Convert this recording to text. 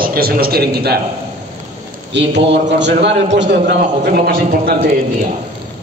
Que se los quieren quitar. Y por conservar el puesto de trabajo, que es lo más importante hoy en día.